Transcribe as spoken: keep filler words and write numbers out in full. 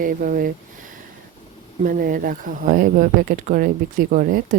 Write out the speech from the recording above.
এভাবে মানে রাখা হয়, এভাবে প্যাকেট করে বিক্রি করে। তো।